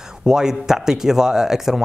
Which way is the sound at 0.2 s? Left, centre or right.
Centre.